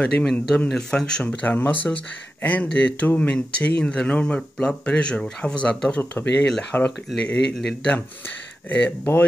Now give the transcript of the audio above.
دي من ضمن ال function بتاع ال muscles، and to maintain the normal blood pressure، وتحافظ على الضغط الطبيعي لحركة لإيه؟ للدم. By.